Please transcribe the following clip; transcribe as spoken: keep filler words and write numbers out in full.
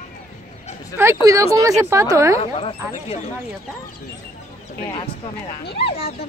Ay, cuidado con ese pato, ¿eh? ¿Son gaviotas? Qué asco me da. Mira.